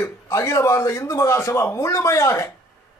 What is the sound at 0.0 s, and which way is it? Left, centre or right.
A man's voice, left.